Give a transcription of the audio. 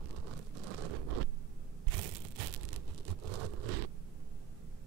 (no speech)